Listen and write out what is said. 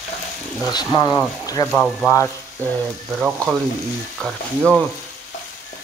Još malo treba ubaciti brokoli i karfiol.